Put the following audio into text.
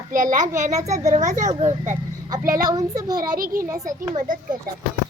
आपल्याला ज्ञानाचा दरवाजा उघडतात, आपल्याला उंच भरारी घेण्यासाठी मदत करतात.